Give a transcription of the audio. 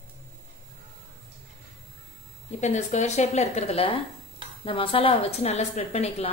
இப்போ இந்த ஸ்கொயர் ஷேப்பில் இருக்கிறதுல இந்த மசாலாவை வச்சு நல்லா ஸ்ப்ரெட் பண்ணிக்கலாம்.